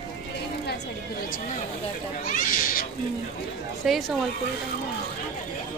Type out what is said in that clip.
ଏଇନେ କାଁ ଶାଢ଼ୀ ଫେର୍ ଅଛି ନା, ଏଗାରଟା। ସେଇ ସମ୍ବଲପୁରୀଟା ନା।